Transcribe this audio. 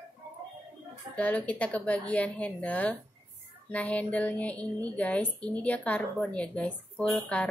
Lalu kita ke bagian handle. Nah, handle-nya ini guys, ini dia karbon ya guys, full karbon.